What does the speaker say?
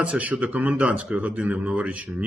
Щодо комендантської години в новорічну ніч.